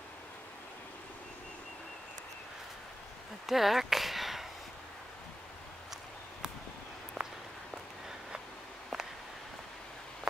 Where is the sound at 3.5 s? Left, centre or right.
Centre.